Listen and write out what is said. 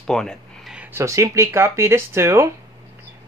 Exponent. So simply copy this 2.